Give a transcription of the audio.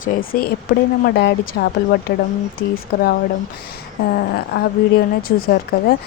వచ్చేసి ఎప్పుడైనా మా డాడీ చేపలు పట్టడం, తీసుకురావడం ఆ వీడియోనే చూసారు కదా.